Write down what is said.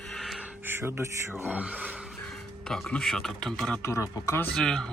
Що до чого. Так, ну що, тут температура показує.